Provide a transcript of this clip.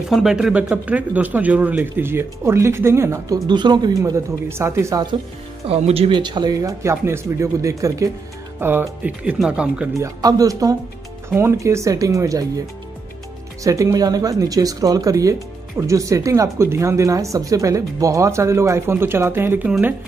IPhone battery backup trick दोस्तों जरूर लिख दीजिए, और लिख देंगे ना तो दूसरों की भी मदद होगी, साथ ही साथ मुझे भी अच्छा लगेगा कि आपने इस वीडियो को देख करके इतना काम कर दिया। अब दोस्तों फ़ोन के सेटिंग में जाइए, सेटिंग में जाने के बाद नीचे स्क्रॉल करिए और जो सेटिंग आपको ध्यान देना है, सबसे पहले बहुत सारे लोग आईफोन तो चलाते हैं लेकिन उन्हें